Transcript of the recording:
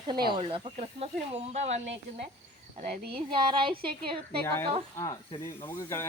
ഉള്ളൂ. അപ്പൊ ക്രിസ്മസിന് മുമ്പ് വന്നേക്കുന്ന, അതായത് ഈ ഞായറാഴ്ചക്കത്തേക്കൊക്കെ. ശനി നമുക്ക്.